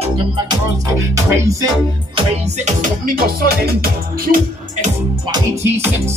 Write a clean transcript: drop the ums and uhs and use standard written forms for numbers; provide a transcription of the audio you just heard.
My girls get crazy, crazy. So me go so then Q S Y T 6.